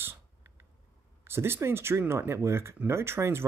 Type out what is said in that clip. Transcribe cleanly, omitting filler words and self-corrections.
So this means during night network, no trains